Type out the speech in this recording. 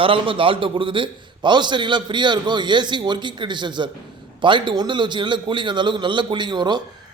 தாராளமாக இந்த ஆல்டோ கொடுக்குது. பவர் ஸ்டேரிங்லாம் ஃப்ரீயாக இருக்கும். AC working condition sir. 0.1ல் வச்சிங்கன்னா கூலிங் அந்த அளவுக்கு நல்ல கூலிங் வரும்.